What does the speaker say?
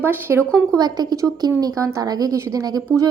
এবার সেরকম খুব একটা কিছু কিনিনি, কারণ তার আগে কিছুদিন আগে পুজো।